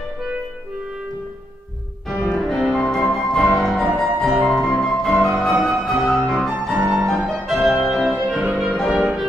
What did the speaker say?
(no speech)